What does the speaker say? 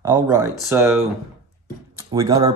All right, so we got our